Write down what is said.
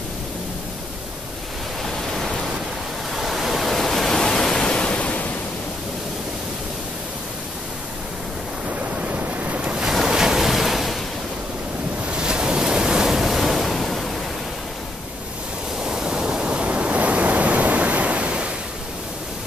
(no speech)